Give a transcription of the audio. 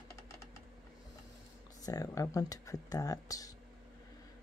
So I want to put that.